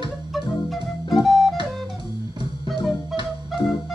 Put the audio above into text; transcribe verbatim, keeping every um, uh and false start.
(no speech)